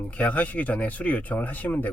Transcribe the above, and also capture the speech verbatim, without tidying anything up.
계약하시기 전에 수리 요청을 하시면 되고.